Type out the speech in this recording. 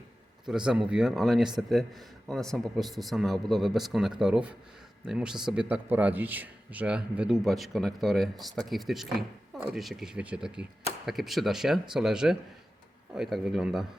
które zamówiłem, ale niestety one są po prostu same obudowy bez konektorów. No i muszę sobie tak poradzić, że wydłubać konektory z takiej wtyczki. O, gdzieś jakiś, wiecie, takie przyda się, co leży. O i tak wygląda.